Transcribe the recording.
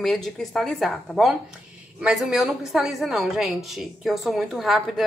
Medo de cristalizar, tá bom? Mas o meu não cristaliza não, gente, que eu sou muito rápida.